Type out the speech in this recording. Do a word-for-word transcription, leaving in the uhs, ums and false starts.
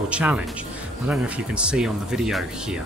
Challenge. I don't know if you can see on the video here.